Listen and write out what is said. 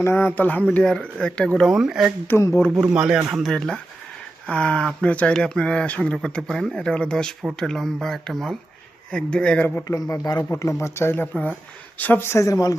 না তালহা মিডিয়ার একটা গোডাউন একদম ভরপুর মালে আলহামদুলিল্লাহ। আপনারা চাইলে আপনারা সংগ্রহ করতে পারেন। এটা হলো 10 ফুটের লম্বা একটা মাল, একদম 11 ফুট লম্বা, 12 ফুট লম্বা। চাইলে আপনারা সব সাইজের মাল।